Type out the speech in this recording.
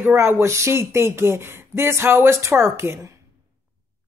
Figure out what she thinking. This hoe is twerking.